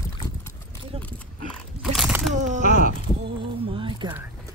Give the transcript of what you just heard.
Get him. Yes, sir. Oh my God.